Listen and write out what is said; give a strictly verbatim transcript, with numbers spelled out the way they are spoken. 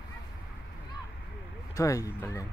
Ай, блин.